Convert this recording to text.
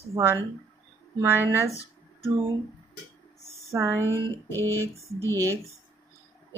One minus two sine x dx.